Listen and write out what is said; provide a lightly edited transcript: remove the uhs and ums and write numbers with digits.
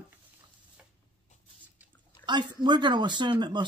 We're going to assume that most